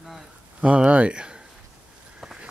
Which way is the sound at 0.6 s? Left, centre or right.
Right.